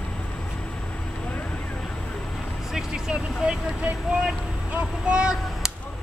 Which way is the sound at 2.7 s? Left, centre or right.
Centre.